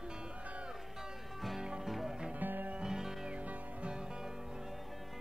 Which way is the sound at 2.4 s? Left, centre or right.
Right.